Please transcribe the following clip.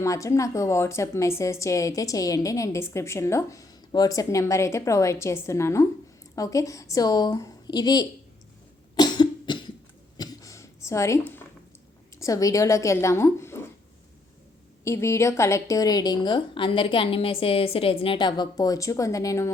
మాత్రం నాకు WhatsApp message అయితే చేయండి. నేను డిస్క్రిప్షన్లో వాట్సాప్ నెంబర్ అయితే ప్రొవైడ్ చేస్తున్నాను. ఓకే, సో ఇది సారీ, సో వీడియోలోకి వెళ్దాము. ఈ video collective reading, అందరికీ అన్ని మెసేజెస్ రెజినేట్ అవ్వకపోవచ్చు. కొంత నేను.